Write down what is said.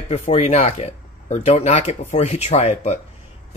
Before you knock it, or don't knock it before you try it, but.